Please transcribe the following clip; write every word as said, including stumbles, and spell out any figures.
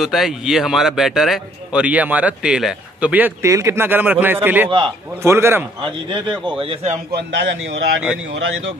होता है। ये हमारा बैटर है और ये हमारा तेल है। तो भैया तेल कितना गर्म रखना है इसके लिए? फुल गर्म। हाँ जी, दे देखो जैसे हमको अंदाजा नहीं हो रहा, आइडिया नहीं हो रहा, ये तो।